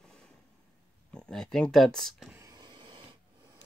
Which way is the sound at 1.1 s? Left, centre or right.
Centre.